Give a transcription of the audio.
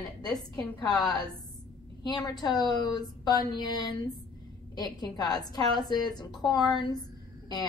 This can cause hammertoes, bunions, it can cause calluses and corns.